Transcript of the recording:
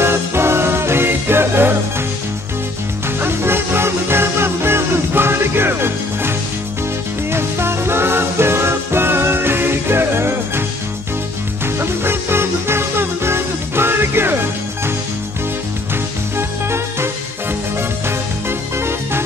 Party girl. I'm in love, I'm in love, I'm in love with a party girl. Yes, I love the party girl. I'm in love, I'm in love, I'm in love with a party girl.